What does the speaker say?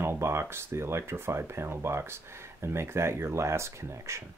Box, the electrified panel box, and make that your last connection.